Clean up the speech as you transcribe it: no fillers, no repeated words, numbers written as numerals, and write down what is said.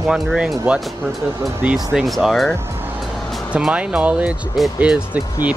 Wondering what the purpose of these things are. To my knowledge, it is to keep